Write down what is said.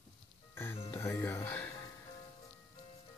And I